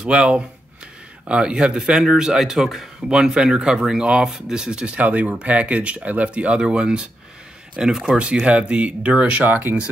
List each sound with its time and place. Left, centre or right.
0.0 s speech: centre